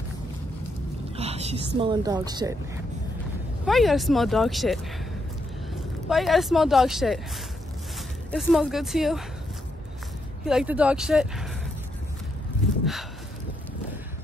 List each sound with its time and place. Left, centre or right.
1.1 s a sound: centre
1.8 s a woman's voice: centre
3.6 s speech: centre
8.3 s speech: centre
10.4 s speech: centre